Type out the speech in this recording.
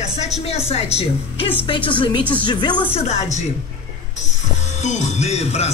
767. Respeite os limites de velocidade. Turnê Brasil.